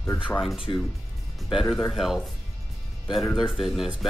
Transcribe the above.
They're trying to better their health, better their fitness,